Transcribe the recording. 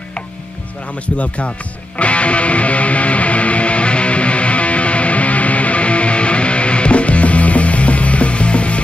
It's about how much we love cops.